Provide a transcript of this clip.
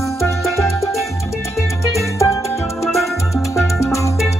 (no speech)